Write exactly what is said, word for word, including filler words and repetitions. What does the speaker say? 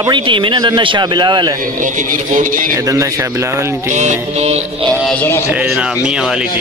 अपनी टीम है ना, दंदा शाह बिलावल है, ये दंदा शाह बिलावल टीम है, ये जनाब मियाँ वाली टीम।